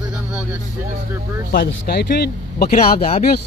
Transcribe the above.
By the SkyTrain? But can I have the address?